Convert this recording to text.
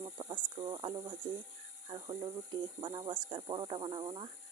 মতো আজকেও আলু ভাজি আর হলো রুটি বানাবো, আজকে আর পরোটা বানাবো না।